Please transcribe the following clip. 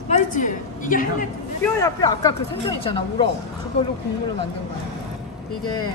맛있지? 이게 하이라이트인데? 뼈야, 뼈. 아까 그 생선 있잖아, 우럭. 그걸로 국물로 만든 거야. 이게.